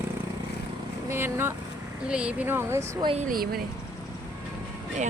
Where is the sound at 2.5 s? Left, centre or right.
Right.